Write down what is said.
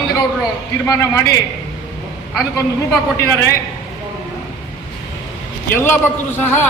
ಗೌಡರು ತೀರ್ಮಾನ ಮಾಡಿ ಅದಕ್ಕೊಂದು ರೂಪ ಕೊಟ್ಟಿದ್ದಾರೆ. ಎಲ್ಲ ಭಕ್ತರು ಸಹ.